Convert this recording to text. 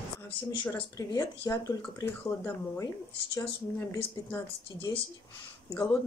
Всем еще раз привет. Я только приехала домой. Сейчас у меня без 15:10. Голодная.